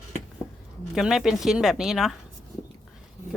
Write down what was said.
จนไม่เป็นชิ้นแบบนี้เนาะ